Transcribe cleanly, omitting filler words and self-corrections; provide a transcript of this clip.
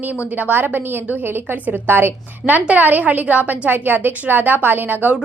ಮುಂದಿನ ವಾರ ಬನ್ನಿ ಎಂದು ಹೇಳಿ ಕಳಿಸಿರುತ್ತಾರೆ. ನಂತರ ಅರೇಹಳ್ಳಿ ಗ್ರಾಮ ಪಂಚಾಯಿತಿ ಅಧ್ಯಕ್ಷರಾದ ಪಾಲೇನಗೌಡರು.